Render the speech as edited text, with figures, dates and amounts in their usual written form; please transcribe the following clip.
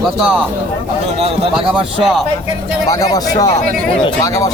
কত? বাঘা 500, বাঘা 500, বাঘা।